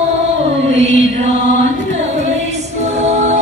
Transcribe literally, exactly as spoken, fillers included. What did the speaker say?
Đón lời xuân.